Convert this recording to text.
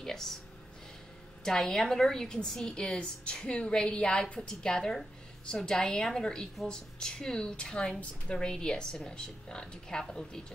Diameter, you can see, is two radii put together. So diameter equals 2 times the radius. And I should not do capital D.